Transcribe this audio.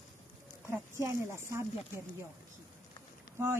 Trattiene la sabbia per gli occhi. Poi.